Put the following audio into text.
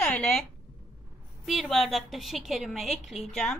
Şöyle bir bardak da şekerimi ekleyeceğim.